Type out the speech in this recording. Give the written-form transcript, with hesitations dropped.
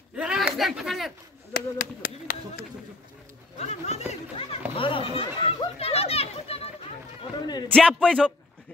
च्याप्पै छोप।